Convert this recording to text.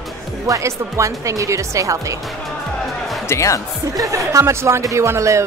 What is the one thing you do to stay healthy? Dance. How much longer do you want to live?